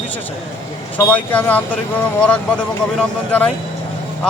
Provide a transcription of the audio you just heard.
বিশেষে সবাইকে আমি আন্তরিকভাবে মোবারকবাদ এবং অভিনন্দন জানাই।